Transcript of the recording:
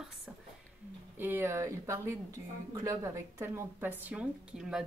Et il parlait du club avec tellement de passion qu'il m'a